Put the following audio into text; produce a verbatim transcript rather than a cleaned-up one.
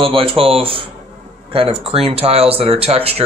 twelve by twelve kind of cream tiles that are textured.